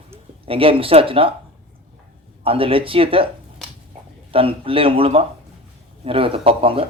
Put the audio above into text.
எங்கேயா மிஸ் ஆச்சுன்னா அந்த லட்சியத்தை தன் பிள்ளைகள் மூலமாக நிறைவேற்ற பார்ப்பாங்க.